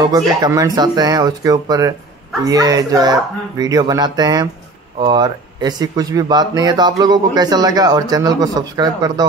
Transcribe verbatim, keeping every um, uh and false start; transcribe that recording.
लोगों के कमेंट्स आते हैं उसके ऊपर ये जो है वीडियो बनाते हैं और ऐसी कुछ भी बात नहीं है। तो आप लोगों को कैसा लगा और चैनल को सब्सक्राइब कर दो।